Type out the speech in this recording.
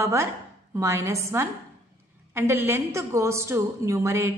Power minus 1 and the length goes to numerator.